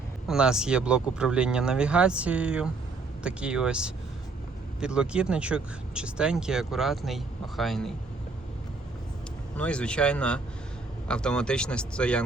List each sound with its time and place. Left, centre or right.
0.3 s speech: centre
9.6 s speech: centre